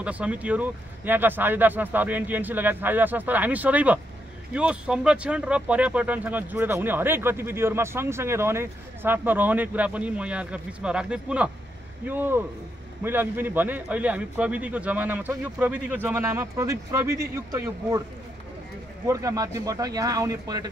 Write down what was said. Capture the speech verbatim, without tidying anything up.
समितिहरू, यहाँका साझेदार संस्थाहरू, एनटिएनसी लगायत साझेदार संस्थाहरू, हामी सदैव यो संरक्षण र पर्यापर्यटनसँग जोडेर हुने हरेक गतिविधिहरूमा सँगसँगै रहने, साथमा रहने कुरा पनि म यहाँका बिचमा राख्दै पुनः यो मैले अघि पनि भने अहिले हामी प्रविधिको जमानामा छौँ। यो प्रविधिको जमानामा प्रविधियुक्त यो बोर्ड बोर्डका माध्यमबाट यहाँ आउने पर्यटक।